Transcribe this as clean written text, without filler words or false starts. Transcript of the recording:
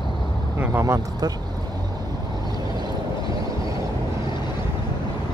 Мамандықтар.